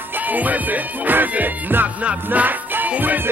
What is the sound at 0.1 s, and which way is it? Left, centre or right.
Music, right.